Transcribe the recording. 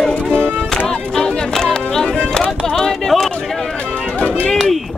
Clap under, clap under, front behind it. Oh, together. Knee.